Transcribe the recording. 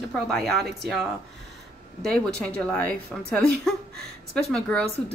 The probiotics, y'all, they will change your life, I'm telling you. Especially my girls who